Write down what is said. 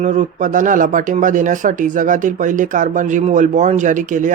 पुनरुत्पादनाला पाठिंबा देण्यासाठी जगातील पहिले carbon removal bond जारी केले.